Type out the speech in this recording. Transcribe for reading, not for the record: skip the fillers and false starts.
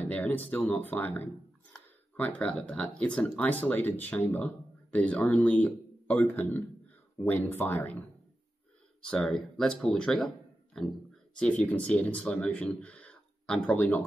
There, and it's still not firing. Quite proud of that. It's an isolated chamber that is only open when firing. So let's pull the trigger and see if you can see it in slow motion. I'm probably not